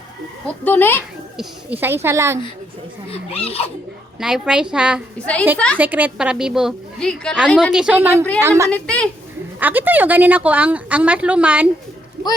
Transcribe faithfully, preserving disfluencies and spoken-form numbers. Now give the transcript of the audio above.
Hotdog eh. Is- Isa-isa lang. Nai price ha. Isa-isa? Sec- secret para bibo. Di Ang Mokisum, ang- ang ma- Ako to yung ganin ako ang ang masluman. Uy,